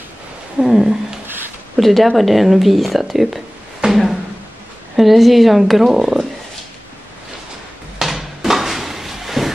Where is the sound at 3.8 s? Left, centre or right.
Right.